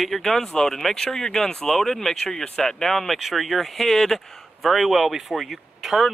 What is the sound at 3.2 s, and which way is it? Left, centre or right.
Speech, centre.